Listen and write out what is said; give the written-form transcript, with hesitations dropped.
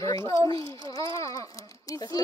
You see?